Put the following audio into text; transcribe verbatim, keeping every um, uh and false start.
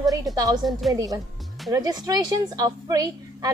two thousand twenty-one. Registrations are free and